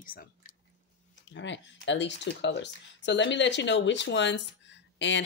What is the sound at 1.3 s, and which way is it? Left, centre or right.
Speech, left.